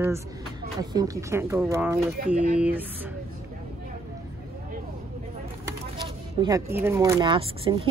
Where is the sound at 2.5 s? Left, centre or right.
Centre.